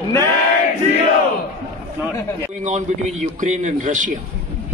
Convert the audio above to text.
Net zero. Going on between Ukraine and Russia.